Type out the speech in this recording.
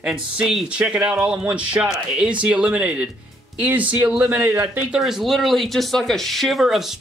and see. Check it out all in one shot. Is he eliminated? Is he eliminated? I think there is literally just like a shiver of